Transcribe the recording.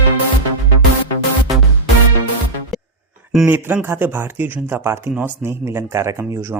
નેત્રંગ ખાતે ભારતીય જનતા પાર્ટીનો સ્નેહ મિલન કાર્યક્રમ યોજવામાં.